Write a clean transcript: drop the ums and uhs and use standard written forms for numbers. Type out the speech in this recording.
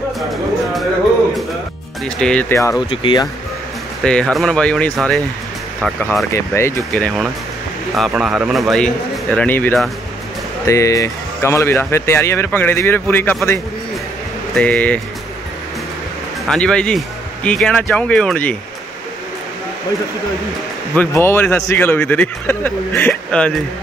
دی سٹیج تیار ہو چکی آ تے ہرمن بائی ہنی سارے تھک ہار کے بہہ چکے نیں ہن۔ اپنا ہرمن بائی، رنی ویرا تے کمل ویرا۔ فیر تیاری آ فیر بھنگڑے دی ویرے پوری کپ دے۔ تے ہاں جی بائی جی، کی کہنا چاہو گے ہن جی؟ بائی ست شری اکال جی۔ بہت واری ست شری اکال ہو گئی تیری۔ ہاں جی۔